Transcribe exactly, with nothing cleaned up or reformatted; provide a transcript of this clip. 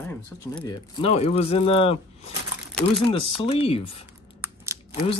I am such an idiot. No, it was in the, it was in the sleeve. It was.